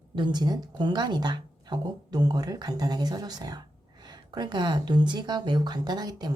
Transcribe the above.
논지는 공감이다 하고 논거를 간단하게 써줬어요. 그러니까 논지가 매우 간단하기 때문에.